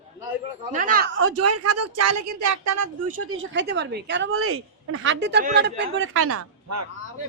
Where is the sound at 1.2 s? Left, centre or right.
Right.